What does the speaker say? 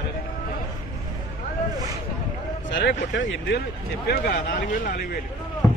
సరే కొట్టే 8,000 చెప్పావుగా, 4,000 4,000.